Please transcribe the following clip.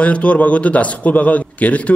2 дугаар багуудад асахгүй байгаа гэрэлтүү.